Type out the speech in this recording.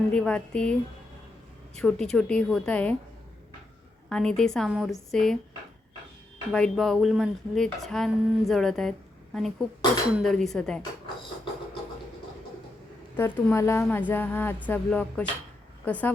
वाती छोटी छोटी होत आहे आणि ते समोरचे व्हाईट बाऊल मधले छान जळत आहेत आणि खूप सुंदर दिसत आहे. तर तुम्हाला माझा हा आजचा ब्लॉग कसा.